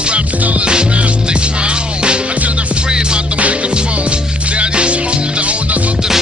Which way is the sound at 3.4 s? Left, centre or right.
Right.